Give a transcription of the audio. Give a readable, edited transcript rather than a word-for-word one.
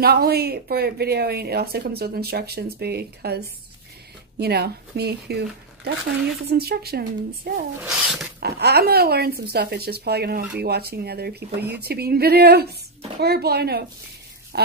Not only for videoing, it also comes with instructions because, you know, me who definitely uses instructions. Yeah. I'm gonna learn some stuff. It's just probably gonna be watching other people YouTubing videos. Horrible, I know.